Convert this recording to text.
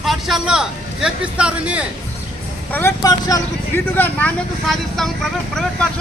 పాఠశాలలో చేర్పిస్తారని, ప్రైవేట్ పాఠశాలకు ధీటుగా నాణ్యత సాధిస్తాము, ప్రైవేట్ పాఠశాల.